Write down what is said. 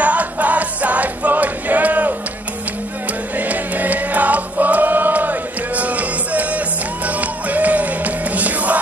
Side by side for you. We're living all for you. Jesus, the way. You.